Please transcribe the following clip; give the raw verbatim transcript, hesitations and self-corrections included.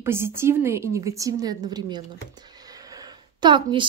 Позитивные и негативные одновременно. Так, мне